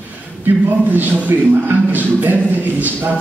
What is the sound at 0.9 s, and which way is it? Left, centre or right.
A man's voice, right.